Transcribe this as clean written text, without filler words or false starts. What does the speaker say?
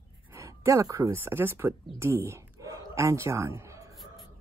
Dela Cruz. I just put D and John.